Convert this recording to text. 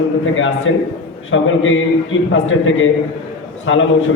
থেকে আসছেন, সকলকে কিট ফার্স্টের থেকে সালাম ও।